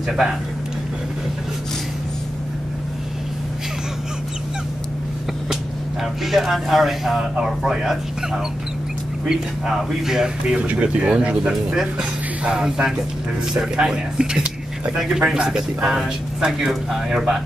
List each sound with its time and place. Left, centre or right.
0.1 s speech: centre
6.2 s speech: centre
9.7 s speech: centre
10.5 s speech: right